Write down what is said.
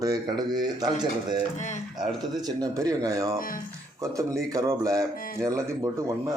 கடுகு தாளிச்சிடுறது. அடுத்தது சின்ன பெரிய வெங்காயம், கொத்தமல்லி, கருவேப்பிலை எல்லாத்தையும் போட்டு ஒன்றா.